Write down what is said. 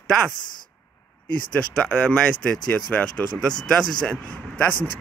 Das ist der meiste CO2-Ausstoß und das sind